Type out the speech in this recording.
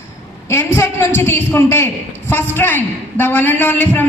EAMCET నుంచి తీసుకుంటే first rank, the one and only from.